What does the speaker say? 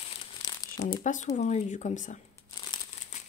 J'en ai pas souvent eu du comme ça.